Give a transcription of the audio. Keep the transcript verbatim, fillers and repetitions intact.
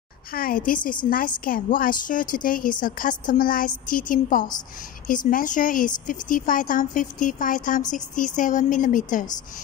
Hi, this is Nicecam. What I share today is a customized tea tin box. Its measure is fifty-five times fifty-five times sixty-seven millimeters.